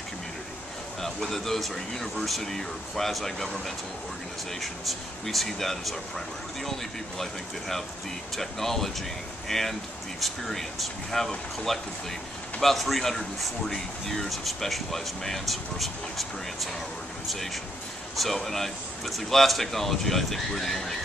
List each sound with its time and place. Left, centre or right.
1.0 s speech: centre
18.1 s speech: centre